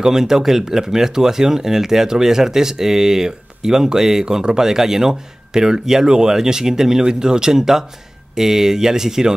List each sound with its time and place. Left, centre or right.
0.0 s speech: centre